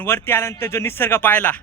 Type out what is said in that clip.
वरती आल्यानंतर जो निसर्ग पाहिला.